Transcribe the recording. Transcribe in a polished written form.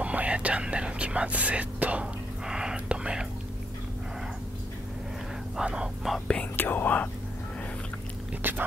ともやチャンネル期末セット。ともや。まあ、勉強は一番。